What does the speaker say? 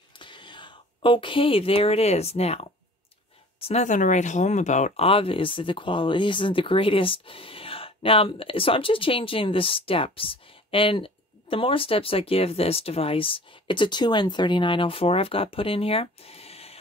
Okay, there it is. Now, it's nothing to write home about. Obviously, the quality isn't the greatest. Now, so I'm just changing the steps, and the more steps I give this device, it's a 2N3904 I've got put in here.